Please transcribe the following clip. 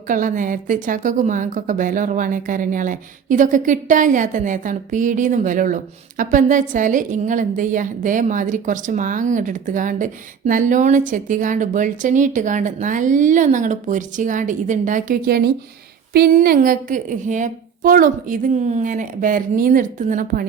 ഉള്ള നേരത്ത് ചക്കക്കും മാങ്ങക്കൊക്കെ വില കുറവാണേ കാരണിയാളെ. ഇതൊക്കെ കിട്ടാനില്ലാത്ത നേരത്താണ് പീടിയെന്നും വില ഉള്ളൂ. അപ്പം എന്താ വെച്ചാൽ നിങ്ങൾ എന്ത് ചെയ്യുക, ഇതേമാതിരി കുറച്ച് മാങ്ങ ഇങ്ങോട്ട് എടുത്തുകാണ്ട് നല്ലോണം ചെത്തിക്കാണ്ട് വെളിച്ചെണ്ണ ഇട്ടുകാണ്ട് നല്ലോണം അങ്ങോട്ട് പൊരിച്ചുകാണ്ട് ഇത് ഉണ്ടാക്കി വെക്കുകയാണെങ്കിൽ പിന്നെ നിങ്ങൾക്ക് എപ്പോഴും ഇതിങ്ങനെ ഭരണിന്ന് എടുത്തുനിന്ന പണി.